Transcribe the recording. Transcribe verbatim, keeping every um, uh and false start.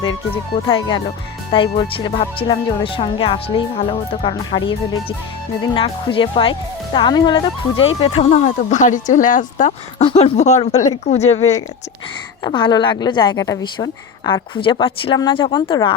ওদেরকে যে কোথায় গেল, তাই বলছিল, ভাবছিলাম যে ওদের সঙ্গে আসলেই ভালো হতো, কারণ হারিয়ে ফেলেছি, যদি না খুঁজে পাই। তো আমি হলে তো খুঁজেই পেতাম না, হয়তো বাড়ি চলে আসতাম। আমার বর বলে খুঁজে পেয়ে গেছে। ভালো লাগলো জায়গাটা ভীষণ। আর খুঁজে পাচ্ছিলাম না যখন, তো।